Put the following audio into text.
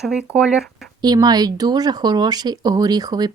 колір і мають дуже хороший горіховий.